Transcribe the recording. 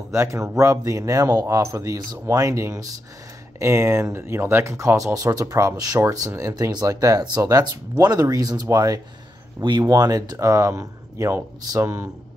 That can rub the enamel off of these windings, and that can cause all sorts of problems, shorts and things like that. So that's one of the reasons why we wanted some